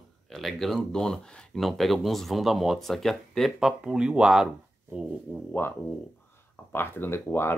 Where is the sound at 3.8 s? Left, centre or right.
Centre.